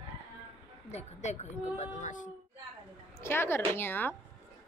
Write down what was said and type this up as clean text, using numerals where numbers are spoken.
देखो देखो इनको बदमाशी। क्या कर रही हैं आप?